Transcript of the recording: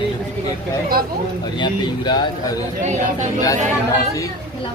Cake है और यहाँ पे युवराज और यहाँ पे युवराज की मौसी।